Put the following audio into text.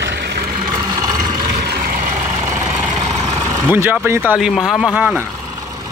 52 45 महान महान ऐ।